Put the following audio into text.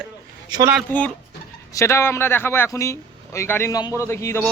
সোনারপুর, সেটাও আমরা দেখাবো এখনই, ওই গাড়ির নম্বরও দেখিয়ে দেবো।